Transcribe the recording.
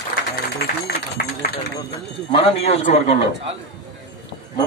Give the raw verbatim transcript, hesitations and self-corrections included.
మన నియోజకవర్గంలో.